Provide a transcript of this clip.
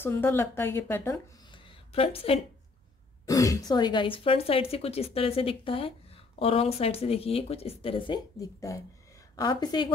सुंदर लगता है ये pattern. Front side, sorry guys, front side से कुछ इस तरह से दिखता है और रॉन्ग साइड से देखिए कुछ इस तरह से दिखता है। आप इसे एक बार।